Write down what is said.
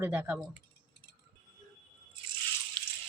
দেখাবো।